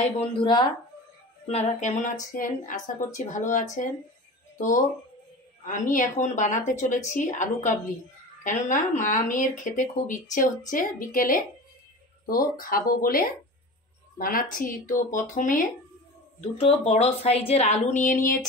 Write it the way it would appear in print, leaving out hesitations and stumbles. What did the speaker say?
High বন্ধুরা, আপনারা কেমন আছেন? আশা করছি ভালো আছেন। তো আমি এখন বানাতে চলেছি আলু কাবলি, কেননা মা মেয়ের খেতে খুব ইচ্ছে হচ্ছে বিকেলে, তো খাবো বলে বানাচ্ছি। তো প্রথমে দুটো বড় সাইজের আলু নিয়ে নিয়েছি।